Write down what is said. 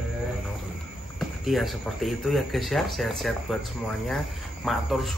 Jadi ya seperti itu ya, guys, ya. Sehat-sehat buat semuanya. Matur.